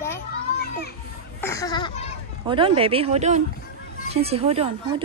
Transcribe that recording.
Hold on, baby, hold on. Chancey, hold on, hold.